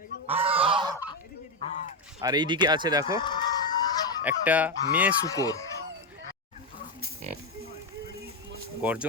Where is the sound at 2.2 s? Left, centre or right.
Centre.